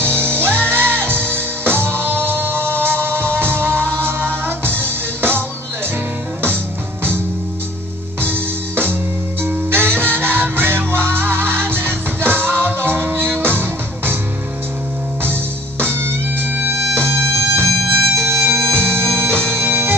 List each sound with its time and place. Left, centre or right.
0.0 s music: right
4.8 s music: right
8.2 s music: right
15.8 s music: right